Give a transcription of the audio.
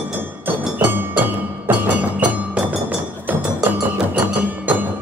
(no speech)